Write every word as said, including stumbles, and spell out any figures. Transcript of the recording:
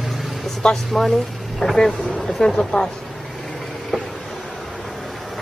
تسعة عشر ثمانية ألفين وثلاثة عشر.